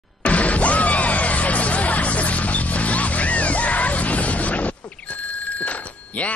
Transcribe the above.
Yeah.